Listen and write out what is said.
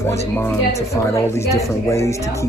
As mom to find all these different ways to keep